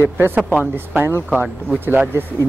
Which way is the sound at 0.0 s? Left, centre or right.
Right.